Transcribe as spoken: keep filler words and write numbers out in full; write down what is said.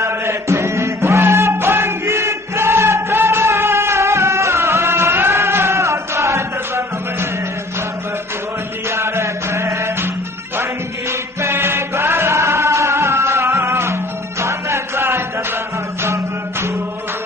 रे भंगी के घरा सात जन्म सब खोलिया रे भंगी के घरा सात जन्म सब।